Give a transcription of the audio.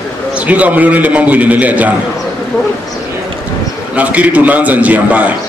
Sijui kama mliona ile mambo iliendelea jana. Nafikiri tunaanza njia mbaya.